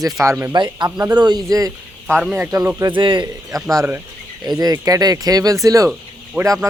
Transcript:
যে ফার্মে ভাই, আপনাদের ওই যে ফার্মে একটা লোকরে যে আপনার এই যে কেটে খেয়ে ফেলছিল, ওইটা আপনার।